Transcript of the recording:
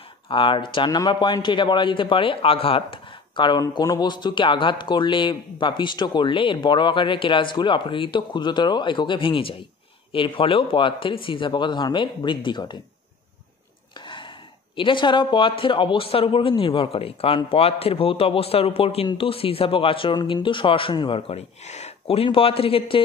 আর 4 নম্বর পয়েন্টে এটা বলা যেতে পারে আঘাত, কারণ কোনো বস্তুকে আঘাত করলে বা পিষ্ট করলে এর বড় আকারের কেলাসগুলো অপেক্ষাকৃত ক্ষুদ্রতর এককে ভেঙে যায়, এর ফলেও পদার্থের স্থিতিস্থাপকতা ধর্মের বৃদ্ধি ঘটে। এটা ছাড়াও পদার্থের অবস্থার উপর কিন্তু নির্ভর করে, কারণ পদার্থের ভৌত অবস্থার উপর কিন্তু স্থিতিস্থাপক আচরণ কিন্তু সরাসরি নির্ভর করে। কঠিন পদার্থের ক্ষেত্রে।